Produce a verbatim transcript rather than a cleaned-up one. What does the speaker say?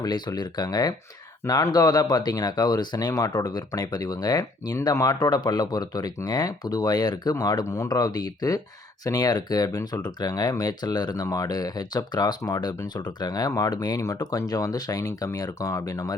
விலை சொல்லியிருக்காங்க. நான்காவதாக பார்த்தீங்கன்னாக்கா ஒரு சினை மாட்டோட விற்பனை பதிவுங்க. இந்த மாட்டோட பல்லை பொறுத்த வரைக்குங்க புதுவாயாக இருக்குது. மாடு மூன்றாவது ஈத்து சினையாக இருக்குது அப்படின்னு சொல்லியிருக்கிறாங்க. மேய்ச்சலில் இருந்த மாடு, ஹெச்எப் கிராஸ் மாடு அப்படின்னு சொல்லியிருக்கிறாங்க. மாடு மேனி மட்டும் கொஞ்சம் வந்து ஷைனிங் கம்மியாக இருக்கும் அப்படின்ற மாதிரி.